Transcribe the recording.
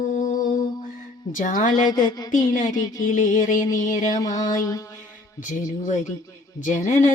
ജാലകത്തിനരികിലേറെ നേരമായി ജനുവരി ജനന.